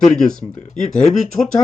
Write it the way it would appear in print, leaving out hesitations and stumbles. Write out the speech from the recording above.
드리겠습니다. 이 데뷔 초창.